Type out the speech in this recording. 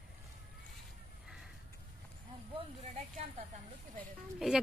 এই যে।